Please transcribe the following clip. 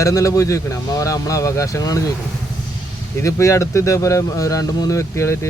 പോയി ചോദിക്കണേ, നമ്മളെ അവകാശങ്ങളാണ് ചോദിക്കുന്നത്. ഇതിപ്പോൾ ഈ അടുത്ത് ഇതേപോലെ 2-3 വ്യക്തികളായിട്ട്.